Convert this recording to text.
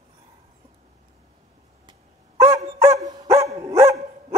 (no speech)